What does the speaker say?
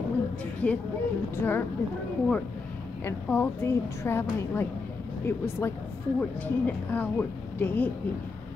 To get to the Dartmouth port, and all day of traveling, like it was like a 14-hour day.